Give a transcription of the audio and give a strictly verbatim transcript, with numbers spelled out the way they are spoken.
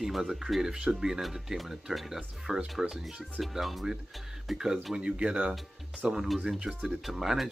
Team as a creative should be an entertainment attorney. That's the first person you should sit down with, because when you get a someone who's interested to manage